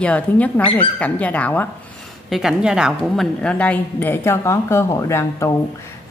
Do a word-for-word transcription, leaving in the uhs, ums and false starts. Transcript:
Giờ thứ nhất nói về cảnh gia đạo á, thì cảnh gia đạo của mình ở đây để cho có cơ hội đoàn tụ.